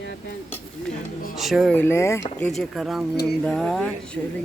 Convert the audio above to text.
Şöyle gece karanlığında şöyle.